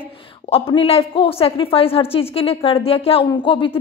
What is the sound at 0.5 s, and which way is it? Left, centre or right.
A woman's voice, left.